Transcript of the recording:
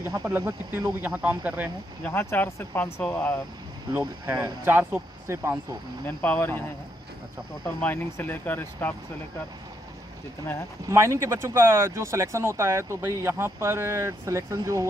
यहाँ पर लगभग कितने लोग यहाँ काम कर रहे हैं? यहाँ 400 से 500 लोग हैं, 400 से 500 मेन पावर यही है। अच्छा, टोटल माइनिंग से लेकर स्टाफ से लेकर जितने हैं। माइनिंग के बच्चों का जो सिलेक्शन होता है, तो भाई यहाँ पर सिलेक्शन जो।